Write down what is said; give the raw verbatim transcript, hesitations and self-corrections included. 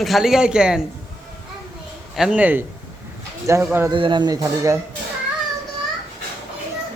খালি গায়ে কেন? এমনি। যাই হোক, ওরা দুজন এমনি খালি গায়ে।